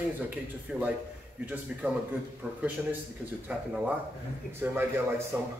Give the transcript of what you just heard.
It's okay to feel like you just become a good percussionist because you're tapping a lot. So you might get like some